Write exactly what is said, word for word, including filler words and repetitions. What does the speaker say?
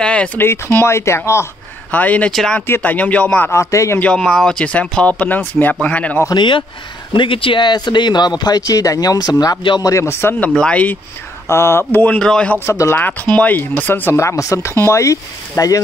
S S D ថ្មីទាំងអស់ហើយនៅច្រើនទៀតតែខ្ញុំយកមកអត់អស់ទេខ្ញុំយកមកជា sample ប៉ុណ្ណឹងសម្រាប់បង្ហាញអ្នកទាំងអស់គ្នា។នេះគឺជា S S D មួយរយម្ភៃ G ដែលខ្ញុំសម្រាប់យកមករៀបម៉ាស៊ីនតម្លៃបួនរយហុកសិបដុល្លារថ្មីម៉ាស៊ីនសម្រាប់ម៉ាស៊ីនថ្មីដែលយើង។